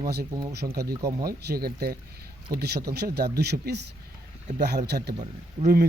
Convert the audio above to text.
মাছের সংখ্যা যদি কম হয় সেক্ষেত্রে প্রতি শতাংশ যা 200 পিস এটা হারে ছাড়তে পারেন। রুই।